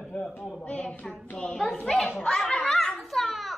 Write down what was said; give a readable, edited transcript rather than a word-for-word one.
3 4 5 6 7. بس في قطعة ناقصة.